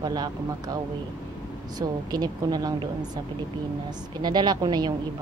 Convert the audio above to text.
Pala ako makauwi. So, kinip ko na lang doon sa Pilipinas. Pinadala ko na yung iba.